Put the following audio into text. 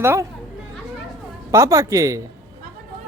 দাও পাপাকে।